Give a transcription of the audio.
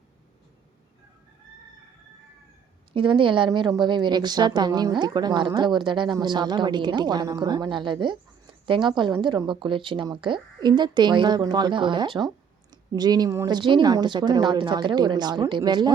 இது வந்து எல்லாருமே ரொம்பவே விரும்பி எக்ஸ்ட்ரா தண்ணி ஊற்றி கூட வாரத்தில் ஒரு தடவை நம்ம சாப்பிட்டோம் அப்படின்னா உடம்புக்கு ரொம்ப நல்லது. தேங்காய் பால் வந்து ரொம்ப குளிர்ச்சி நமக்கு. இந்த தேங்காய் பால் கூட ஆற்றும். ஜீனி 3 ஸ்பூன், நாட்டு சர்க்கரை ஒரு 4 டேபிள் ஸ்பூன், வெள்ளை.